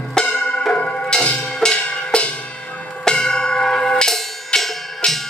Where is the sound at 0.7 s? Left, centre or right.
Left.